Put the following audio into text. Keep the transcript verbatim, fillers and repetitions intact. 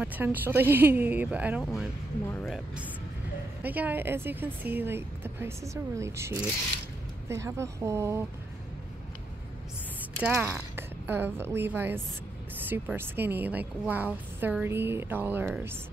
Potentially, but I don't want more rips. But yeah, as you can see, like the prices are really cheap. They have a whole stack of Levi's super skinny, like wow, thirty dollars.